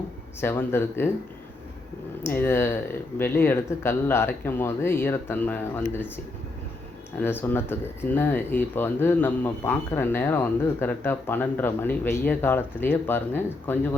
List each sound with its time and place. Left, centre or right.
0.3 s speech: centre
2.2 s speech: centre
7.2 s speech: centre